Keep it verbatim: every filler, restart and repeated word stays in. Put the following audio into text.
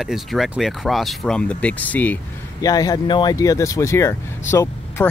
Is directly across from the Big C. Yeah, I had no idea this was here. So